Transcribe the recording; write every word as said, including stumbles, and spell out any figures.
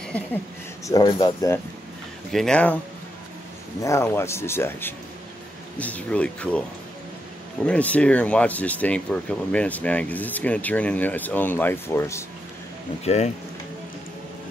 Sorry about that. Okay, now, now watch this action. This is really cool. We're gonna sit here and watch this thing for a couple of minutes, man, 'cause it's gonna turn into its own life force. Okay?